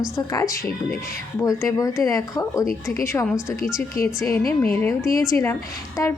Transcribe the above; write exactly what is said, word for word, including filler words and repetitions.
কাজ সেগুলোই। বলতে বলতে দেখো ওদিক থেকে সমস্ত কিছু কেচে এনে মেলেও দিয়েছিলাম। তার।